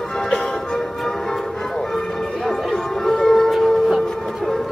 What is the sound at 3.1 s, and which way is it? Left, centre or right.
Music, centre.